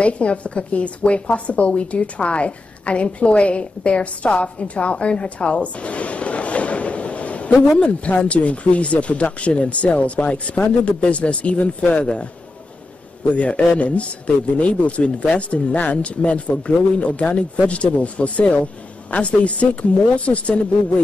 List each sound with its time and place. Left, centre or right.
0.0 s a woman's voice: left
13.3 s speech: left